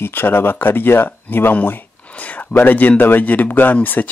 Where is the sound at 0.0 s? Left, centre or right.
Left.